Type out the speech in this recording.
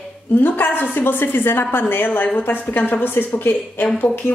No caso, se você fizer na panela, eu vou estar explicando pra vocês, porque é um pouquinho